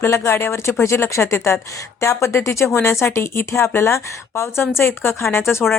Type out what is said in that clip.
आपल्याला गाड्यावरचे भजे लक्षात येतात. त्या पद्धतीचे होण्यासाठी इथे आपल्याला पाव चमचा इतकं खाण्याचा सोडा.